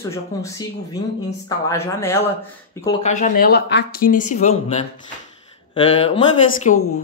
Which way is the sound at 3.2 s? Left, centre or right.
Left.